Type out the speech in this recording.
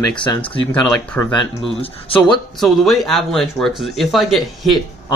Makes sense, because you can kind of like prevent moves. So the way Avalanche works is if I get hit